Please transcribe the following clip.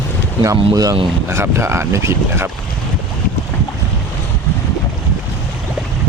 งำเมืองนะครับ ถ้าอ่านไม่ผิดนะครับ